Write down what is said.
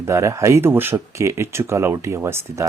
5 ವರ್ಷಕ್ಕೆ ಹೆಚ್ಚು ಕಾಲ ಒಟ್ಟಿಗೆ ವಾಸಿಸುತ್ತಿದ್ದಾರೆ.